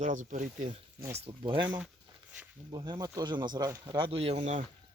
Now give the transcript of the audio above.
Зразу перейти. У нас тут богема. Ну, богема теж нас радує, вона.